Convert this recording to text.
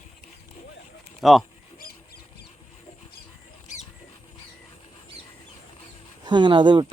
ആ അങ്ങനെ അത് വിട്ട്.